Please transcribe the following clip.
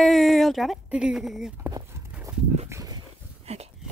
Girl, drop it. Good girl. Okay.